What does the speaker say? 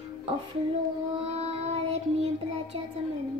O floare mie îmi place asta.